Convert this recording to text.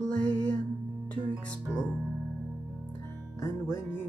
Play and to explore. And when you